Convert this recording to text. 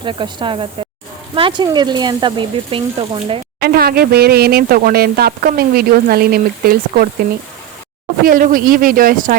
ಕಷ್ಟ ಆಗುತ್ತೆ. ಮ್ಯಾಚಿಂಗ್ ಇರಲಿ ಅಂತ ಬೇಬಿ ಪಿಂಕ್ ತೊಗೊಂಡೆ. ಆ್ಯಂಡ್ ಹಾಗೆ ಬೇರೆ ಏನೇನು ತೊಗೊಂಡೆ ಅಂತ ಅಪ್ಕಮಿಂಗ್ ವೀಡಿಯೋಸ್ನಲ್ಲಿ ನಿಮಗೆ ತಿಳಿಸ್ಕೊಡ್ತೀನಿ. ಹೋಪ್ ಎಲ್ರಿಗೂ ಈ ವಿಡಿಯೋ ಇಷ್ಟ.